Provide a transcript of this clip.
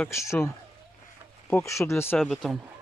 Так що поки що для себе там.